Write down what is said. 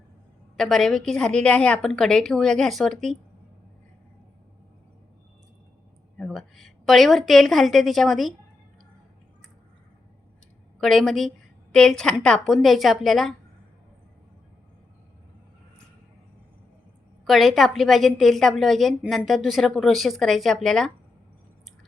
तर बऱ्यापैकी झालेली आहे. आपण कढई ठेवूया गॅसवरती. बघा, पळीवर तेल घालते त्याच्यामध्ये. कढईमध्ये तेल छान तापून द्यायचं आपल्याला. कढई तापली पाहिजे, तेल तापलं पाहिजे. नंतर दुसरं प्रोसेस करायचे आपल्याला.